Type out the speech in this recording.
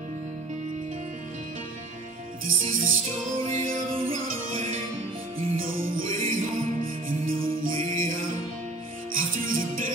This is the story of a runaway, with no way home and no way out. I threw the